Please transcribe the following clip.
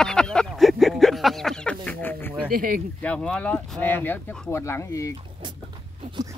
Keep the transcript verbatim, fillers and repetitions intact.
แล้วเนี่ยโอ้โหผมก็เลยงงเลย เด้ง อย่าหัวเราะแรงเดี๋ยวจะปวดหลังอีก